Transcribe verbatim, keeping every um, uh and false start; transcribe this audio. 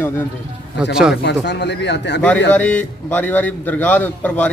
आਉਂਦੇ ਹੁੰਦੇ। अच्छा, वहाँ पे पाकिस्तान वाले भी आते हैं अभी? बारी बारी बारी बारी दरगाह ਦੇ ਉੱਪਰ बारी।